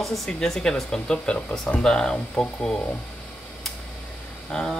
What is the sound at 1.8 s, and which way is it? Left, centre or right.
Speech, centre.